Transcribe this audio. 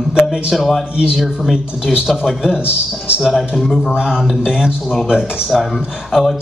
That makes it a lot easier for me to do stuff like this so that I can move around and dance a little bit, because I like